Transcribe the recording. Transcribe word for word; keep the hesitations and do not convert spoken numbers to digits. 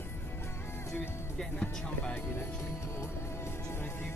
Do it getting that chum bag in actually. Or if you.